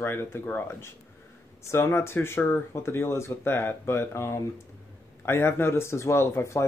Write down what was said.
Right at the garage. So I'm not too sure what the deal is with that, but I have noticed as well, if I fly